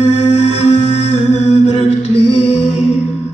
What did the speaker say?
Ubrukt liv.